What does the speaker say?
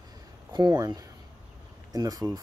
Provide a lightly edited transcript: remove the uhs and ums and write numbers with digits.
Corn in the food.